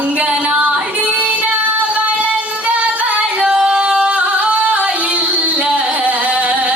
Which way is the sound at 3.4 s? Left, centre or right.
Centre.